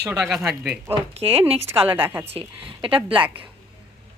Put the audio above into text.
টাকা থাকবে। ওকে, next colour দেখাচ্ছি, এটা ব্ল্যাক।